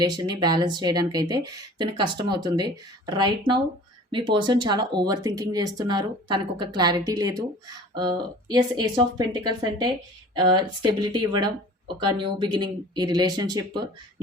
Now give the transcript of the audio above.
రిలేషన్ని బ్యాలెన్స్ చేయడానికైతే తనకి కష్టమవుతుంది. Right now me person చాలా ఓవర్ థింకింగ్ చేస్తున్నారు. తనకు ఒక క్లారిటీ లేదు. Yes, ace of pentacles అంటే స్టెబిలిటీ ఇవ్వడం, ఒక న్యూ బిగినింగ్ ఈ రిలేషన్షిప్.